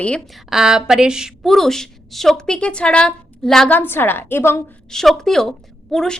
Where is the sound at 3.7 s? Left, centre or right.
Left.